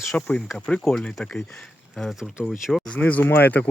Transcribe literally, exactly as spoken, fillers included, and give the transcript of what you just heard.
Шапинка, прикольний такий е, трутовичок. Знизу має таку.